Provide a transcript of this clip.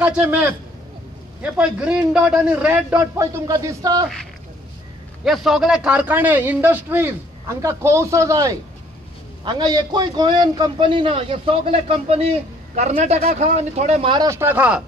Map हे पळय, green dot आनी red dot पळय तुमकां दिसता. हे सगळे कारखाने, इंडस्ट्रीज, हांकां कोळसो जाय. हांगा एकूय गोंयान कंपनी ना. हे सगळे कंपनी कर्नाटकाक आहा आनी थोडे महाराष्ट्राक आहा.